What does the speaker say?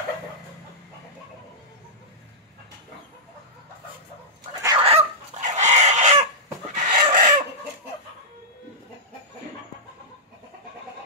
(no speech)